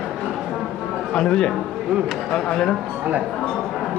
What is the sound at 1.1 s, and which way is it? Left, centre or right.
A man's voice, centre.